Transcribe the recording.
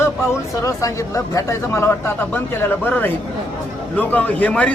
पाऊल सरळ सांगितलं, भेटायचं मला वाटतं आता बंद केलेलं बरं राहील. लोक हे मारी.